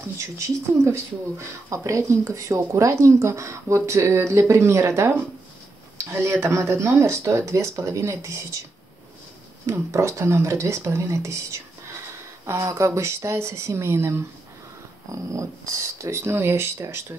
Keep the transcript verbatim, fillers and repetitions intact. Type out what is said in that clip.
Ничего, чистенько, все опрятненько, все аккуратненько. Вот для примера, да, летом этот номер стоит две с половиной тысячи. Ну, просто номер две с половиной тысячи. А, как бы считается семейным. Вот. То есть, ну, я считаю, что